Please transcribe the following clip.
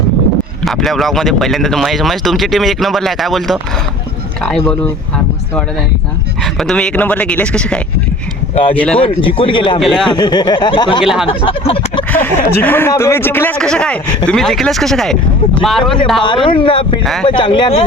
आपल्या ब्लॉगमध्ये पहिल्यांदा तर महेश. महेश, तुमची टीम एक नंबरला आहे, काय बोलतो? काय बोलू, फार मस्त वाटत आहे. पण तुम्ही एक नंबरला गेलेस कसे काय? जिंकून गेले आम्ही. जिंकून गेला आमची. जिंकून. तुम्ही जिंकल्यास कसं काय? तुम्ही जिंकल्यास कसं काय? मारून धावून. मारून फिल्डिंग पण चांगली आमची.